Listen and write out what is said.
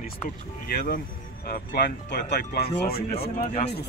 Istok 1, plan, to je taj plan za ovaj deo. Jasno.